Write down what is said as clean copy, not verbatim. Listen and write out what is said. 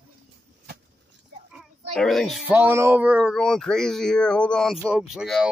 Everything's falling over. We're going crazy here. Hold on, folks. Look out.